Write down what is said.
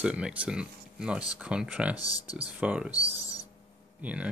So it makes a nice contrast as far as, you know,